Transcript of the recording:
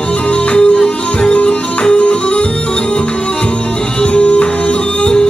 (no speech)